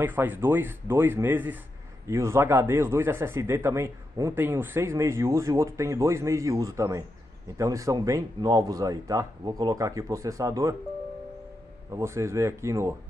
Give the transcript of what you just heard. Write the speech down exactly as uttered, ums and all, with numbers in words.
Faz dois, dois meses. E os H D, os dois S S D também, um tem uns seis meses de uso e o outro tem dois meses de uso também. Então eles são bem novos aí, tá? Vou colocar aqui o processador pra vocês verem aqui no,